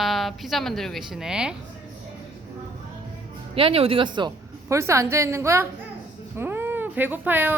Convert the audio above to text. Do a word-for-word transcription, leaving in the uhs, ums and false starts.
피자 만들고 계시네. 리안이 어디 갔어? 벌써 앉아 있는 거야? 음, 배고파요.